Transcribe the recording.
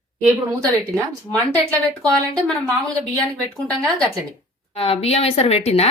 ఇప్పుడు మూత పెట్టిన. మంట ఎట్లా పెట్టుకోవాలంటే మనం మామూలుగా బియ్యానికి పెట్టుకుంటాం కదా గట్లనే. బియ్యం ఎసరు పెట్టిన.